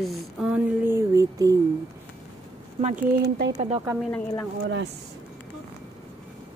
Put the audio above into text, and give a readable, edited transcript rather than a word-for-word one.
Only waiting. Maghihintay pa daw kami ng ilang oras.